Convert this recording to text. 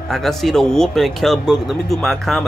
I can see the whooping Kell Brook. Let me do my comedy.